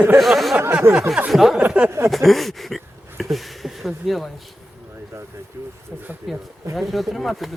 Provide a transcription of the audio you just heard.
Так? Що зробиш? Це капець. Як же його тримати без